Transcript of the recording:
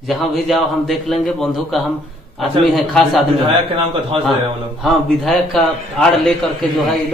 जहाँ भी जाओ हम देख लेंगे, बंधु का हम आदमी है, खास आदमी। विधायक के नाम का धौंस दे रहे हैं वो लोग। हाँ, विधायक का आड़ लेकर के जो है।